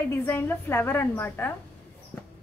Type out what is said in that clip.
డిజైన్లో ఫ్లవర్ అనమాట.